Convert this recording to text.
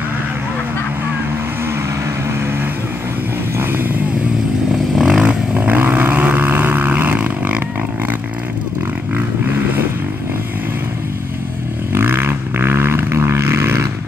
(no speech)